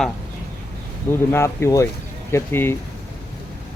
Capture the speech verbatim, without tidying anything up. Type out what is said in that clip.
દૂધ ના આપતી હોય, જેથી.